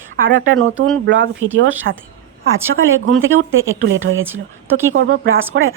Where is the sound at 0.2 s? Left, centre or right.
Right.